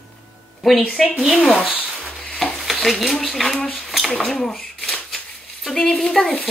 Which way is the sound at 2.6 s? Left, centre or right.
Centre.